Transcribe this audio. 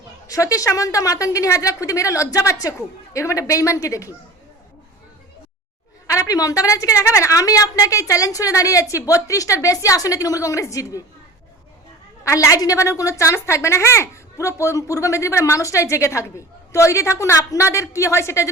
সতীশ সামন্ত, মাতঙ্গিনী হাজরা, খুদে মেয়েরা লজ্জা পাচ্ছে খুব এরকম একটা বেইমানকে দেখি। আর আপনি মমতা ব্যানার্জিকে দেখাবেন? আমি আপনাকে এই চ্যালেঞ্জ ছুড়ে দাঁড়িয়ে যাচ্ছি, 32টার বেশি আসনে তৃণমূল কংগ্রেস জিতবে। আর লাইট নেবানোর কোনো চান্স থাকবে না। হ্যাঁ, পুরো পূর্ব মেদিনীপুরের মানুষটাই জেগে থাকবে। তৈরি থাকুন, আপনাদের কি হয় সেটা।